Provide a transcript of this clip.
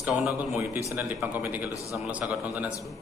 নমস্কাৰ বন্ধুসকল, মোৰ YouTube channel Dipankar medical ৰিচাৰ্চলৈ স্বাগতম জনাইছোঁ।